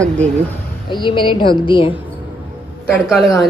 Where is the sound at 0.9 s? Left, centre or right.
Centre.